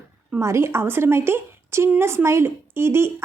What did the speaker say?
మరి అవసరమైతే చిన్న స్మైల్. ఇది.